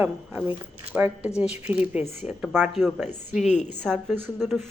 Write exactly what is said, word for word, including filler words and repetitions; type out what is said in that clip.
আমি কয়েকটা জিনিস ফ্রি পেয়েছি, একটা বাটিও পাইছি ফ্রি, সার্ফ এক্সেল দুটো।